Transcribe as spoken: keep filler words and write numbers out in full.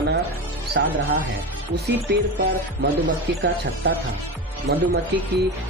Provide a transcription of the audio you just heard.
साध रहा है। उसी पेड़ पर मधुमक्खी का छत्ता था। मधुमक्खी की।